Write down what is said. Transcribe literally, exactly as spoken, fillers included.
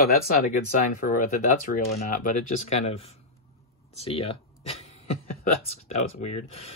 Oh, that's not a good sign for whether that's real or not, but it just kind of, see ya. That's, that was weird.